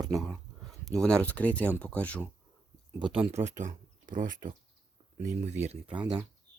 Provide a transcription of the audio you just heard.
Ну, вона розкриється, я вам покажу. Бутон просто, просто неймовірний, правда?